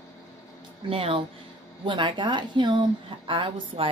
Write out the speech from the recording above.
Now, when I got him, I was like,